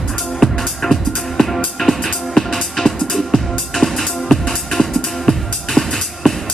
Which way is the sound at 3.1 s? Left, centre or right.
Centre.